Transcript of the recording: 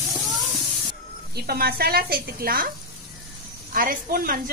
இப்ப மசாலா சேர்த்துக்கலாம். அரை ஸ்பூன் மஞ்சள்.